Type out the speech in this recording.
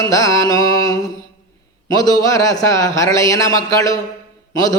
ಬಂದಾನು. ಮಧುವರಸ ಹರಳಯ್ಯನ ಮಕ್ಕಳು. ಮಧು.